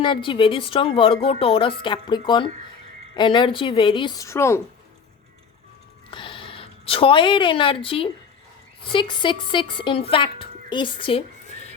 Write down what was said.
Energy very strong, Virgo, Taurus, Capricorn energy very strong. ছয়ের energy 666 in fact এসছে।